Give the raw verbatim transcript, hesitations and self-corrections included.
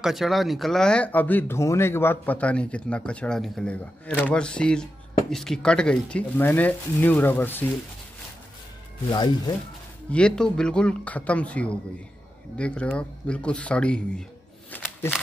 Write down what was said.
कचरा निकला है, अभी धोने के बाद पता नहीं कितना कचरा निकलेगा। रबर सील इसकी कट गई थी, मैंने new rubber seal लाई है। ये तो बिल्कुल ख़त्म सी हो गई, देख रहे हो आप, बिल्कुल सड़ी हुई है। इस।